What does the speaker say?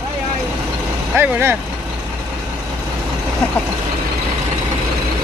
Hi, hi. Hi muna.